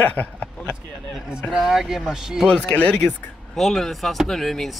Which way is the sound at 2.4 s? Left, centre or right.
Left.